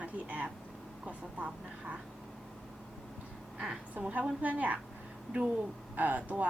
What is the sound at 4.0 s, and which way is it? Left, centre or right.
Speech, right.